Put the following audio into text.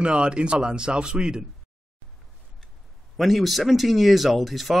In Småland, South Sweden. When he was 17 years old, his father